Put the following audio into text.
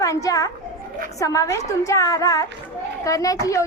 समावेश तुमच्या आहारात करण्याची.